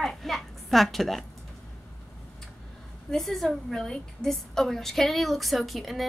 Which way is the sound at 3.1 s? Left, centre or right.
Centre.